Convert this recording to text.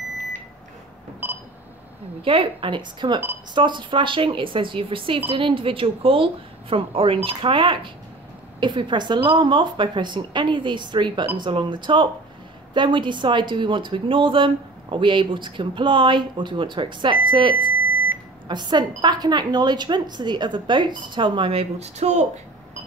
There we go, and it's come up, started flashing. It says you've received an individual call from Orange Kayak. If we press alarm off by pressing any of these three buttons along the top, then we decide, do we want to ignore them? Are we able to comply, or do we want to accept it? I've sent back an acknowledgement to the other boats to tell them I'm able to talk.